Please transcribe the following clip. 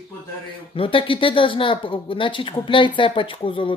Подарив. Ну так і ти должна, значить, купляй цепочку золоту.